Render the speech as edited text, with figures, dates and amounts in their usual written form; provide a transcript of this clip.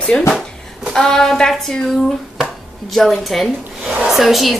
Soon. Back to Jellington. So she's